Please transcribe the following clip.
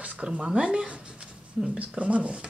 С карманами, ну, без карманов.